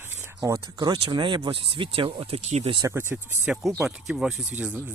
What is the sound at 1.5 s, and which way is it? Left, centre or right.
Speech, right.